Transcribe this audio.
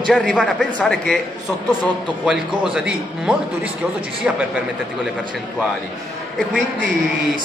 Già arrivare a pensare che sotto sotto qualcosa di molto rischioso ci sia per permetterti quelle percentuali. E quindi.